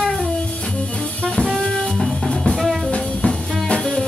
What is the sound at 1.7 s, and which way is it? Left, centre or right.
Music, left.